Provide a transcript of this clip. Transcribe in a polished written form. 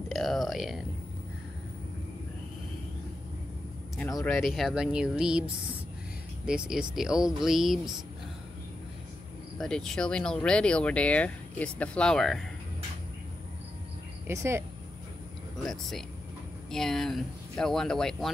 Oh, yeah. And already have a new leaves. This is the old leaves, but it's showing already over there is the flower. Is it? Let's see. And that one, the white one.